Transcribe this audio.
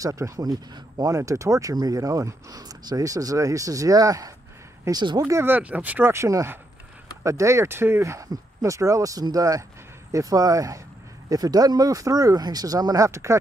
Except when he wanted to torture me, you know. And so he says, yeah. He says, we'll give that obstruction a day or two, Mr. Ellis, and if it doesn't move through, he says, I'm going to have to cut